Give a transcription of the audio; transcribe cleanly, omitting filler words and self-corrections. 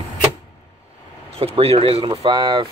Switch breather it is, number 5.